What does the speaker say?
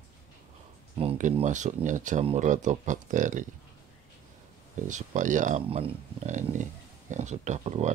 Mungkin masuknya jamur atau bakteri, ya, supaya aman. Nah, ini yang sudah berwarna.